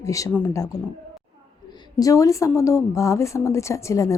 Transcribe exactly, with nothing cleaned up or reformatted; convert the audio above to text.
വിഷമമുണ്ടാക്കുന്നു. ജോലി സംബന്ധവും ഭാവി സംബന്ധിച്ച ചില.